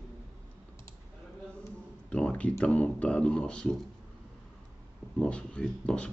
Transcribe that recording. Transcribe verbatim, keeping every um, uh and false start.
Então aqui está montado o nosso, nosso, nosso.